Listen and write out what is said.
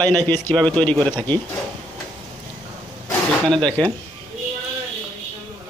Line IPS কীভাবে তৈরি করে থাকি। এখানে দেখেন।